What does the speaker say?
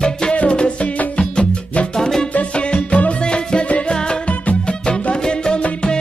Te quiero decir, lentamente siento la ausencia llegar, invadiendo mi